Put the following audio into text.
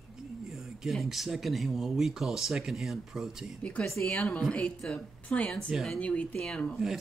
Getting secondhand, what we call secondhand protein. Because the animal ate the plants and then you eat the animal. I